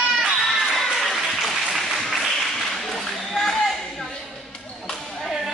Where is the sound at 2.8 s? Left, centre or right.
Centre.